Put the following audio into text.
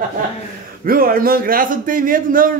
Viu? A irmã Graça não tem medo não,